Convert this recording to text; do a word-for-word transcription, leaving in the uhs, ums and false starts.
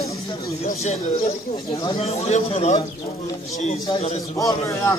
Şeyleri. Buraya budur abi. Şey, sigarası.